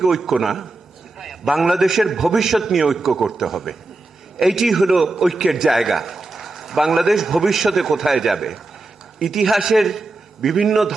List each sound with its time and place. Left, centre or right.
0.0 s a man's voice: centre